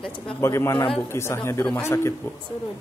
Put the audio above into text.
Bagaimana Bu kisahnya di rumah sakit, Bu?